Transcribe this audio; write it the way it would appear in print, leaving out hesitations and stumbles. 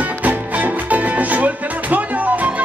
Suéltela, Antonio.